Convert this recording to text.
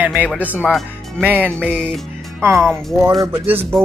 Handmade, but this is my man-made water. But this bowl.